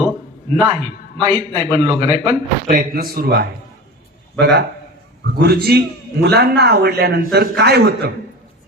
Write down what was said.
नाही, माहित नाही बनलो का नाही, पण प्रयत्न सुरू आहे. बघा, गुरुजी मुलांना आवडल्यानंतर काय होतं?